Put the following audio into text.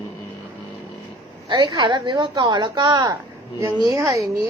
ไอ้ขายแบบนี้มาก่อนแล้วก็อย่างนี้ค่ะอย่างนี้